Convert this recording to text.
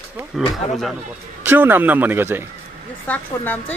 लु अब जानु पर्छ। के हो नाम भनेको चाहिँ? यो सागको नाम चाहिँ।